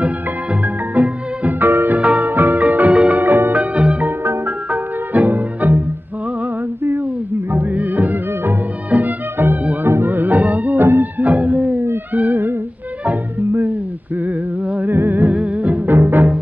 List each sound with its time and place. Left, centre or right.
0.9 s music: right
1.6 s music: right
2.0 s music: right
2.2 s music: right
3.2 s music: right
3.5 s music: right
7.5 s music: right
12.1 s humming: right
14.9 s music: right
15.3 s music: right
15.9 s music: right